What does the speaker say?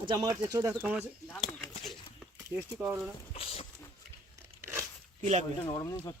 আচ্ছা, আমার টেস্ট দেখো কেমন আছে। টেস্টই করা হলো না। কি লাগবে? নরম।